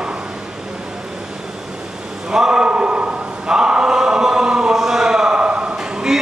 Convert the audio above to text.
ಸುಮಾರು 491 ವರ್ಷಗಳ.